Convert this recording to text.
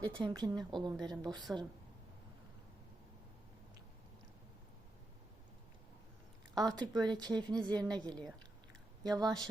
Temkinli olun derim dostlarım. Artık böyle keyfiniz yerine geliyor. Yavaş.